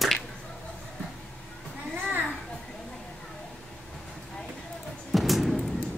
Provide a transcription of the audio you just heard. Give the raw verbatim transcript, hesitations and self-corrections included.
말라.